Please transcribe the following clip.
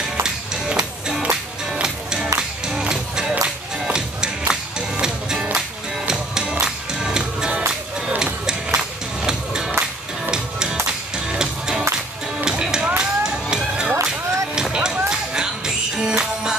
I'm beating on my